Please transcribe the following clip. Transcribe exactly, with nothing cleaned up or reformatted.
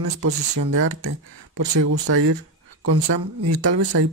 Una exposición de arte, por si gusta ir con Sam y tal vez ahí.